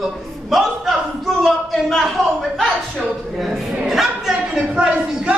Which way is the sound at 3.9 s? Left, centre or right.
Centre.